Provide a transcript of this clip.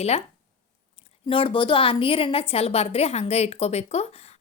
ಇಲ್ಲ. ನೋಡ್ಬೋದು, ಆ ನೀರನ್ನು ಚೆಲ್ಲಬಾರ್ದ್ರಿ, ಹಂಗೆ ಇಟ್ಕೋಬೇಕು.